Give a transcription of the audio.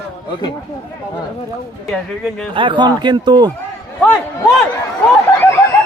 এখন কিন্তু।